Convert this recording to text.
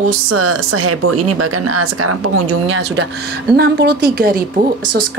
Seheboh ini, bahkan sekarang pengunjungnya sudah 63.000 subscriber.